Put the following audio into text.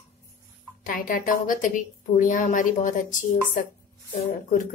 Tight आटा होगा तभी पूड़ियाँ हमारी बहुत अच्छी कुरकुरी।